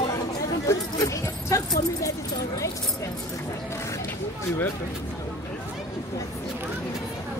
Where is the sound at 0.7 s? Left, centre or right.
Left.